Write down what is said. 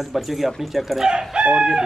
बच्चे की अपनी चेक करें और ये।